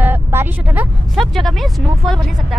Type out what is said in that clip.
बारिश होता है ना, सब जगह में स्नोफॉल होने सकता है।